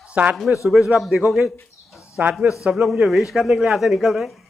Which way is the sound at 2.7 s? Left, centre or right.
Centre.